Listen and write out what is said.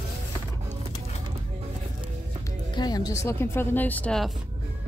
Okay, I'm just looking for the new stuff.